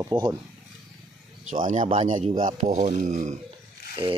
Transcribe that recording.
Pohon. Soalnya banyak juga pohon.